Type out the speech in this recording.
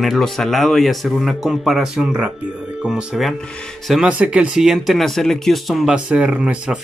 Ponerlos al lado y hacer una comparación rápida de cómo se vean. Se me hace que el siguiente en hacerle custom va a ser nuestra.